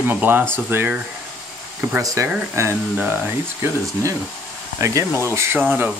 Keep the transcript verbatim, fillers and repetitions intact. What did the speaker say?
Give him a blast with air, compressed air, and uh, he's good as new. I gave him a little shot of